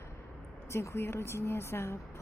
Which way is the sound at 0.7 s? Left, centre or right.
Left.